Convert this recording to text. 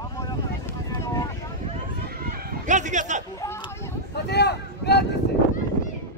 Gazi ga sad! Mateja, vrati se!